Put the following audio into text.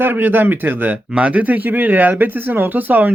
Birden bitirdi. Madrid ekibi Real Betis'in orta saha